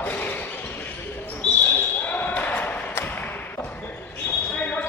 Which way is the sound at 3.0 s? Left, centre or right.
Left.